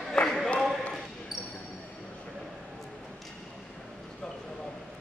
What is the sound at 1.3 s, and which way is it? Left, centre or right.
Basketball bounce, centre.